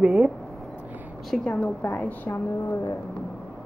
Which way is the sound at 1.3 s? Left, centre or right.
Centre.